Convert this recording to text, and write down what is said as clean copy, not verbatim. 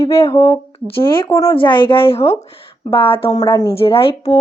হোক, যে কোনো জায়গায় হোক, বা তোমরা নিজেরাই।